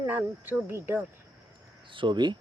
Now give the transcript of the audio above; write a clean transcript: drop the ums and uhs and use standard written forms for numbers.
Nan Sobidor. Sobi?